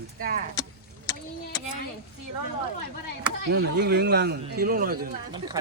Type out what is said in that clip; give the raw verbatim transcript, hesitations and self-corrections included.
จ้า สี่ร้อย นั่นน่ะยิงเลี้ยงลังที่โลลอยเดียว มัน